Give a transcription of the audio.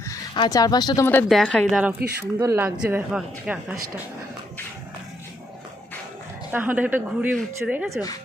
আর চারপাশটা তোমাদের দেখাই, দাঁড়াও কি সুন্দর লাগছে দেখো আজকে আকাশটা। তার মধ্যে একটা ঘুড়ি উঠছে, দেখেছো?